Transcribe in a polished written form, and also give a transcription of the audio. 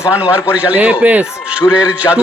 আনোয়ার পরিচালিত APS। সুরের জাদু।